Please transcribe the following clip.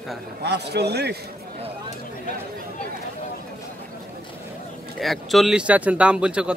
হ্যাঁ। 45। 41 চাচ্ছেন, দাম বলছে কত?